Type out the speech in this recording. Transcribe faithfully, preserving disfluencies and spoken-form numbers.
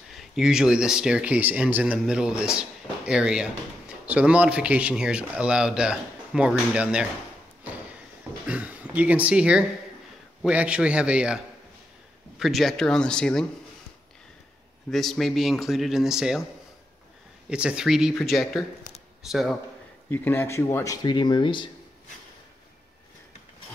Usually this staircase ends in the middle of this area. So the modification here has allowed, uh, more room down there. You can see here, we actually have a, uh, projector on the ceiling. This may be included in the sale. It's a three D projector, so you can actually watch three D movies.